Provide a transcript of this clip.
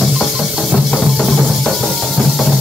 (no speech)